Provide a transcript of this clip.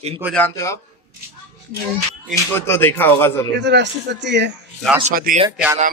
इनको जानते हो आप? इनको तो देखा होगा जरूर। ये तो राष्ट्रपति है। राष्ट्रपति है, क्या नाम?